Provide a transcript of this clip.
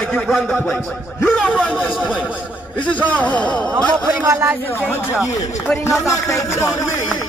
Like you run the place. You don't run this place. This is our home. No more putting our lives in danger. Putting us on Facebook.